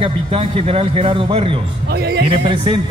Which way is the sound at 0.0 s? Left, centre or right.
Right.